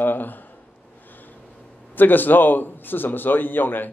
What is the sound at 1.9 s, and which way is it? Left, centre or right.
A man's voice, left.